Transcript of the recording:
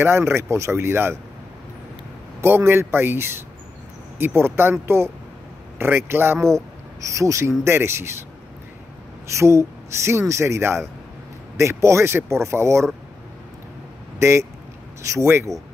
Gran responsabilidad con el país y por tanto reclamo su sindéresis, su sinceridad. Despójese, por favor, de su ego.